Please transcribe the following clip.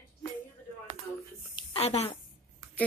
About the